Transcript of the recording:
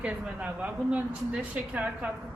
Ezmeler var. Bunların içinde şeker, katkı.